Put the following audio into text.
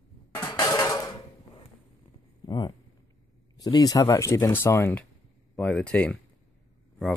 Alright. So these have actually been signed by the team, rather